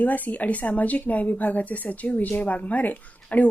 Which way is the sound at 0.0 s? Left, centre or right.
Left.